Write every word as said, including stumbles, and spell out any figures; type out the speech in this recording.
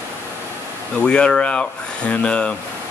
But we got her out, and uh,